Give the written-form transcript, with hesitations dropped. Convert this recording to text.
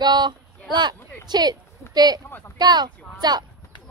5、6、7、8、9、10。